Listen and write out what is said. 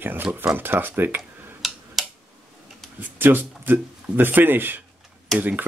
Kittens look fantastic. It's just the finish is incredible.